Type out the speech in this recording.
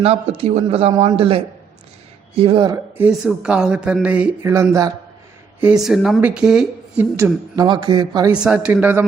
49ஆம் ஆண்டில் இவர் இயேசுக்காக தன்னை இழந்தார். இயேசு நம்பிக்கையை இன்றும் நமக்கு பறைசாற்றுகின்ற விதம்.